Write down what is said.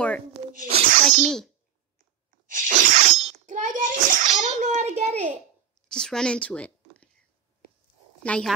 Like me. Can I get it? I don't know how to get it. Just run into it. Now you have.